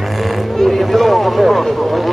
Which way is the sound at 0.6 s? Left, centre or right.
Centre.